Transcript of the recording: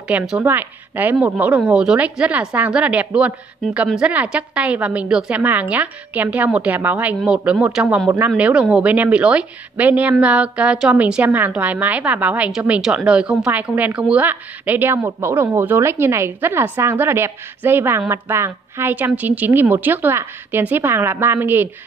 Kèm số điện thoại. Đấy, một mẫu đồng hồ Rolex rất là sang, rất là đẹp luôn, cầm rất là chắc tay và mình được xem hàng nhá. Kèm theo một thẻ bảo hành 1 đối 1 trong vòng 1 năm nếu đồng hồ bên em bị lỗi. Bên em cho mình xem hàng thoải mái và bảo hành cho mình trọn đời, không phai, không đen, không ứa. Đấy, đeo một mẫu đồng hồ Rolex như này rất là sang, rất là đẹp, dây vàng mặt vàng, 299.000 một chiếc thôi ạ. Tiền ship hàng là 30.000.